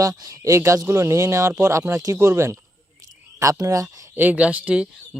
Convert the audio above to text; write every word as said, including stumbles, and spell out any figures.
এই গাছগুলো নিয়ে নেওয়ার পর আপনারা কি করবেন, আপনারা এই গাছটি।